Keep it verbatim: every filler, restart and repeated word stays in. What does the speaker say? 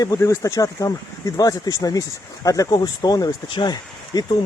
Буде вистачати там і двадцять тисяч на місяць, а для когось сто не вистачає. І тому.